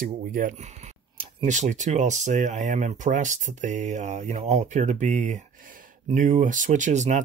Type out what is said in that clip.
See what we get. Initially, too, I'll say I am impressed. They, you know, all appear to be new switches, not